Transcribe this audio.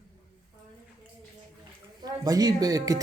بائی جی، کتھے؟